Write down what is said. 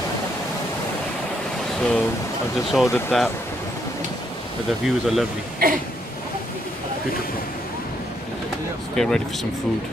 So I've just ordered that. But the views are lovely. Beautiful. Let's get ready for some food.